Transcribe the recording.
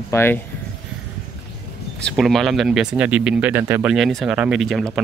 Sampai 10 malam, dan biasanya di beanbag dan tablenya ini sangat ramai di jam 8